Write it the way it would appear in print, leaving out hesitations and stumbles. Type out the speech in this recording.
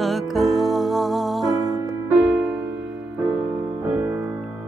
Gab.